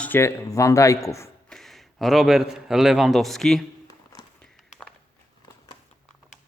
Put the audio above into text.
Van Dijków. Robert Lewandowski.